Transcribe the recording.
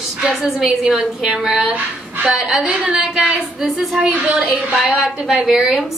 Just as amazing on camera. But other than that, guys, this is how you build a bioactive vivarium.